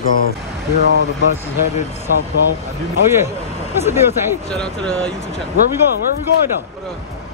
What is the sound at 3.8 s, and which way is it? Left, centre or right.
Speech, centre.